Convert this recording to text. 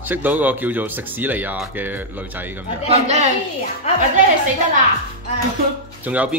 識到個叫做食屎利亞嘅女仔咁樣。或者係死得啦。仲有邊？